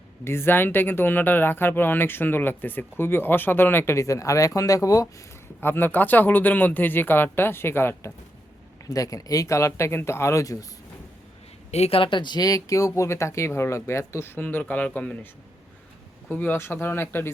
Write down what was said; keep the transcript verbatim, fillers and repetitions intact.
ডিজাইনটা কিন্তু ওড়নাটা রাখার পর অনেক সুন্দর লাগতেছে, খুবই অসাধারণ একটা ডিজাইন। আর এখন দেখাবো আপনার কাঁচা হলুদের মধ্যে যে কালারটা, সেই কালারটা দেখেন। এই কালারটা কিন্তু আরও জুস। এই কালারটা যে কেউ পরবে তাকেই ভালো লাগবে, এত সুন্দর কালার কম্বিনেশন, খুবই অসাধারণ একটা ডিজাইন।